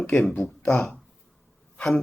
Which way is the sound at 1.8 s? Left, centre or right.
Centre.